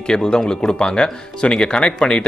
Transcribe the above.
Cable தான் உங்களுக்கு கொடுப்பாங்க. ஸோ நீங்கள் கனெக்ட் பண்ணிட்டு